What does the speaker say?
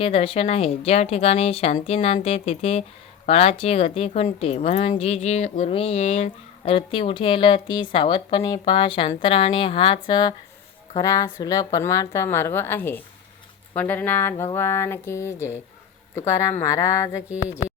दर्शन आहे. ज्या ठिकाणी शांती नांदते तेथे काळाची गती खुंटते. म्हणून जी जी उर्मी येईल, वृत्ती उठेल ती सावधपणे पहा. शांत राहणे हाच खरा सुलभ परमार्थ मार्ग आहे. पंढरीनाथ भगवान की जय. तुकाराम महाराज की जय.